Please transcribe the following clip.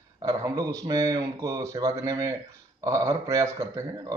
और हम लोग उसमें उनको सेवा देने में हर प्रयास करते हैं।